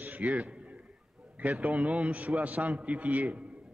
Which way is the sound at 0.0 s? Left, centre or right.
Right.